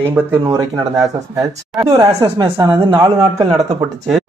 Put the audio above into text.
51 வரைக்கும் நடந்த Ashes match. இது ஒரு ஆஷஸ் மேட்ச் ஆனது 4 நாட்கள் நடத்தப்பட்டுச்சு.